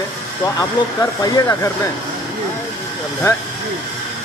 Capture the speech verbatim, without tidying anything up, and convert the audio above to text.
तो आप लोग कर पाइएगा घर में है?